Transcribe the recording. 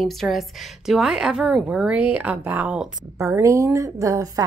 Seamstress. Do I ever worry about burning the